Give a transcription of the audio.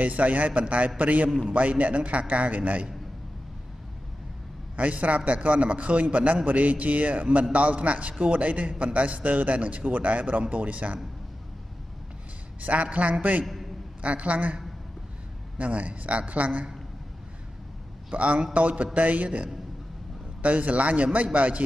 សីហើយ ប៉ុន្តែព្រាហ្មណ៍8នាក់ហ្នឹងថាការគេណីហើយ ស្រាប់តែគ្រាន់តែមកឃើញប៉ុណ្ណឹង ព្រះរាជាមិនដល់ថ្នាក់ឈួតអីទេ ប៉ុន្តែស្ទើរតែនឹងឈួតដែរបរមពោធិសត្វស្អាតខ្លាំងពេក ស្អាតខ្លាំងហ្នឹងហើយ ស្អាតខ្លាំងណាស់ ព្រះអង្គតូចបតីទេ ទៅស្រឡាញ់យ៉ាងម៉េចបើជា